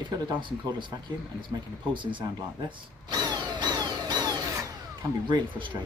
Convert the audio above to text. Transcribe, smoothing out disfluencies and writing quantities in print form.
If you've got a Dyson cordless vacuum and it's making a pulsing sound like this, it can be really frustrating.